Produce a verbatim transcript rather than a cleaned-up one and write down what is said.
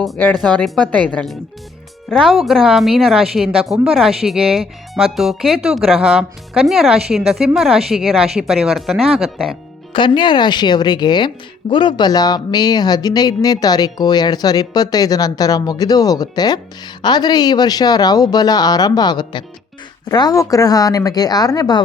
ಎರಡು ಸಾವಿರದ ಇಪ್ಪತ್ತೈದರಲ್ಲಿ. ರಾಹು ಗ್ರಹ ಮೀನರಾಶಿಯಿಂದ ಕುಂಭರಾಶಿಗೆ ಮತ್ತು ಕೇತು ಗ್ರಹ ಕನ್ಯಾ ರಾಶಿಯಿಂದ ಸಿಂಹ ರಾಶಿಗೆ ರಾಶಿ ಪರಿವರ್ತನೆ ಆಗುತ್ತೆ. ಕನ್ಯಾ ರಾಶಿಯವರಿಗೆ ಗುರುಬಲ ಮೇ ಹದಿನೈದನೇ ತಾರೀಕು ಎರಡು ಸಾವಿರದ ಇಪ್ಪತ್ತೈದು ನಂತರ ಮುಗಿದು ಹೋಗುತ್ತೆ. ಆದರೆ ಈ ವರ್ಷ ರಾಹುಬಲ ಆರಂಭ ಆಗುತ್ತೆ. ರಾಹು ಗ್ರಹ ನಿಮಗೆ ಆರನೇ ಭಾವ.